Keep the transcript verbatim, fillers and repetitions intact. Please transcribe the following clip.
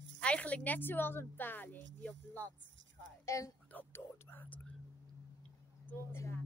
Eigenlijk net zoals een paling die op land kruipt. En Maar dan door het water. Door het water.